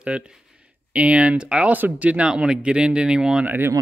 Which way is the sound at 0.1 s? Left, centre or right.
Right.